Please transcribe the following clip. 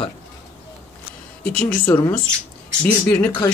İkinci sorumuz, birbirini